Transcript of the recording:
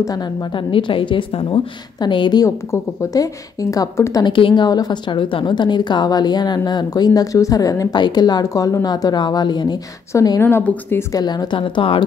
అనమాట, అన్నీ ట్రై చేస్తాను. తను ఏది ఒప్పుకోకపోతే ఇంకా అప్పుడు తనకి ఏం కావాలో ఫస్ట్ అడుగుతాను. తను ఇది కావాలి అని అన్నది అనుకో, ఇందాక చూసారు కదా నేను పైకి వెళ్ళి ఆడుకోవాలి, నువ్వు నాతో రావాలి అని. సో నేను నా బుక్స్ తీసుకెళ్ళాను, తనతో.